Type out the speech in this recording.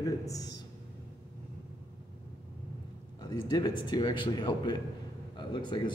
Divots. These divots too actually help it. It looks like it's